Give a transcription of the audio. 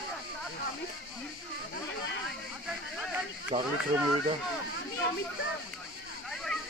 ძაღლიც რომ მოვიდა.